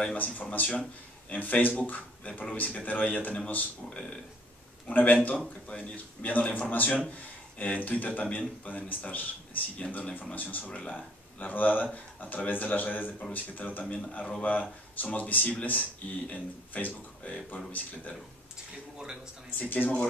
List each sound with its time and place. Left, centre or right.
0.0 s speech: left
3.9 s speech: centre
4.8 s speech: left
5.4 s speech: left
19.6 s speech: left